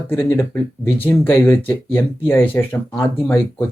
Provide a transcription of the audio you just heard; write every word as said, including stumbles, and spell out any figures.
തിരഞ്ഞെടുപ്പിൽ വിജയം കൈവരിച്ച് എം പിയായ ശേഷം ആദ്യമായി.